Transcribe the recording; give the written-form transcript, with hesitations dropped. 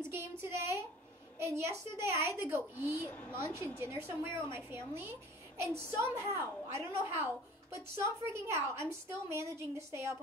Game today, and yesterday I had to go eat lunch and dinner somewhere with my family, and somehow, I don't know how, but some freaking how, I'm still managing to stay up.